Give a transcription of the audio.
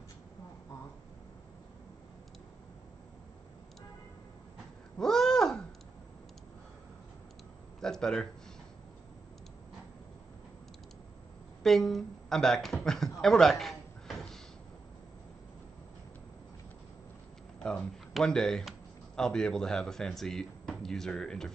Wah! That's better. Bing! I'm back. And we're back. One day, I'll be able to have a fancy user interface.